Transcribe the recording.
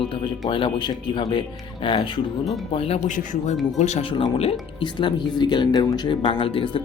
বলতে হবে যে পয়লা বৈশাখ কীভাবে শুরু হলো। পয়লা বৈশাখ শুরু হয় মুঘল শাসন আমলে। ইসলাম হিজরি ক্যালেন্ডার অনুসারে বাঙালিদের কাছে।